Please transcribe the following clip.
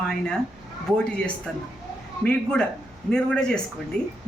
ఆయన బోటి చేస్తాను. మీకు కూడా, మీరు కూడా చేసుకోండి.